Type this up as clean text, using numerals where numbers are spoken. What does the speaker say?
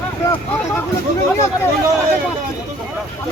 পতাকাগুলো তুলে নিয়ে।